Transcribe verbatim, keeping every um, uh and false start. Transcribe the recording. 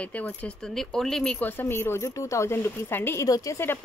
అయితే వచ్చేస్తుంది. ఓన్లీ మీకోసం ఈ రోజు two thousand rupees అండి. ఇది వచ్చేసేటప్పుడు.